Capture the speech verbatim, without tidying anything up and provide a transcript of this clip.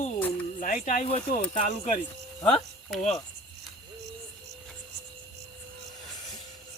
Light આવી હોય તો ચાલુ કરી. હા. ઓહો.